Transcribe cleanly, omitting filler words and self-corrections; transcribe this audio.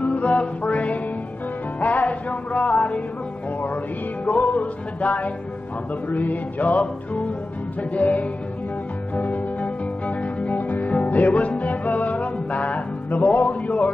The fray as young Roddy McCorley goes to die on the bridge of Toome today. There was never a man of all your